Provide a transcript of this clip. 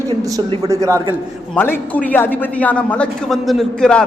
என்று சொல்லிவிடுகிறார்கள். மலைக்குரிய அதிபதியான மலக்கு வந்து நிற்கிறார்.